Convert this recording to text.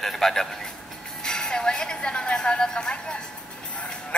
Daripada beli. Sewanya di zenonrental.com aja.